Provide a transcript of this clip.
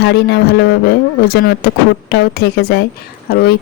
ঝাড়ি না ভালোভাবে, ওই জন্য ওতে খুঁটটাও থেকে যায়। আর ওই।